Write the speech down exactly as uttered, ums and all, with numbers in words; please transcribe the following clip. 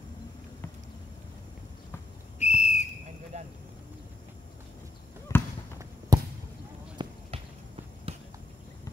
Main Medan.